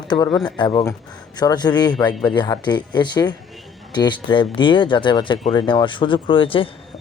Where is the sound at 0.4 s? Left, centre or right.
Centre.